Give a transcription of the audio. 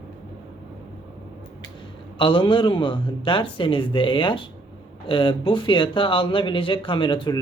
Alınır mı derseniz de eğer bu fiyata alınabilecek kamera türleri.